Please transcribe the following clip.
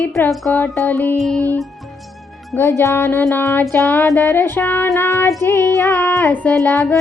प्रकटली. गजाननाच्या दर्शनाची आस.